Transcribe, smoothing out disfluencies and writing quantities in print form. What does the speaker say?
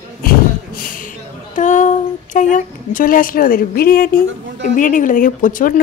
তো যাই হোক, চলে আসলো ওদের বিরিয়ানি। বিরিয়ানিগুলো দেখে প্রচণ্ড।